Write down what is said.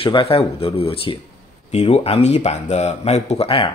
是 WiFi 5的路由器，比如 M1 版的 MacBook Air。